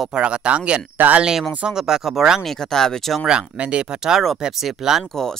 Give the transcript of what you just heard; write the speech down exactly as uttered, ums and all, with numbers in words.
Parakatanggen. Daalni mongsonggipa khaborangni kata bichongrang mende pataro Pepsi plan ko.